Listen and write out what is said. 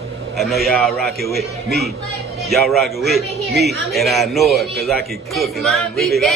I know y'all rocking with me. Y'all rocking with me, and I know it because I can cook and I'm really.